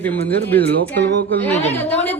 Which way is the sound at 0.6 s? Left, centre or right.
Right.